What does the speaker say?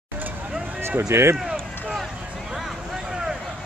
Let's go, Gabe.